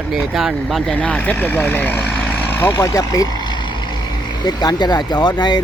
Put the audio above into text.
เดทางบ้านใจนาเสร็จเรียบร้อยแล้ว เขาก็จะปิด การจราจรให้